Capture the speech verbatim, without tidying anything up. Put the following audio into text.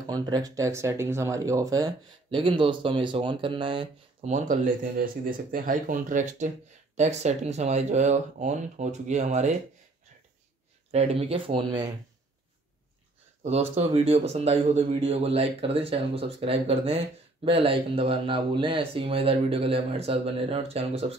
Contrast text settings हमारी of है, लेकिन दोस्तों हमें इसे ऑन करना है तो हम ऑन कर लेते हैं। जैसे देख सकते हैं high contrast text settings हमारी जो है ऑन हो चुकी है हमारे रेडमी के फ़ोन में। तो दोस्तों वीडियो पसंद आई हो तो वीडियो को लाइक कर दें, चैनल को सब्सक्राइब कर दें, बेल आइकन दबाना ना भूलें। ऐसी ही मज़ेदार वीडियो के लिए हमारे साथ बने रहें और चैनल को सब्सक्राइब।